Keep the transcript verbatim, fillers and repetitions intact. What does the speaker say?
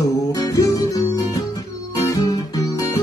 (no speech)